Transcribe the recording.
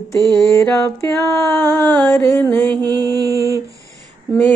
तेरा प्यार नहीं।